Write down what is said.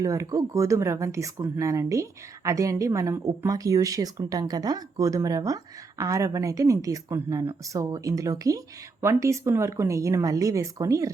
వరకు గోధుమ రవ్వను తీసుకుంటున్నానండి. అదే అండి మనం ఉప్మాకి యూజ్ చేసుకుంటాం కదా గోధుమ రవ్వ, ఆ రవ్వనైతే నేను తీసుకుంటున్నాను. సో ఇందులోకి 1 టీ స్పూన్ వరకు నెయ్యిని మళ్ళీ వేసుకొని